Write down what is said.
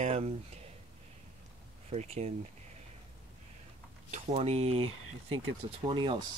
Freaking 20, I think it's a 20